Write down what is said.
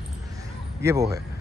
ये वो है।